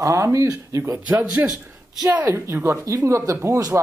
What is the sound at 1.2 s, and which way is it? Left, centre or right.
Speech, centre.